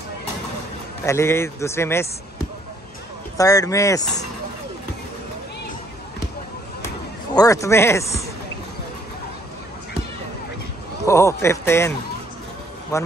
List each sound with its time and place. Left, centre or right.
1.0 s speech: centre
3.3 s speech: centre
4.0 s speech: centre
7.3 s speech: centre
11.1 s speech: centre
12.9 s speech: centre